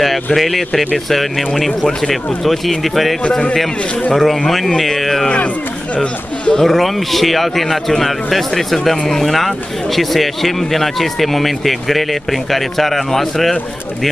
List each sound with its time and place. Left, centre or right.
0.4 s speech: centre
3.3 s a man's voice: left
4.1 s speech: centre
6.5 s speech: centre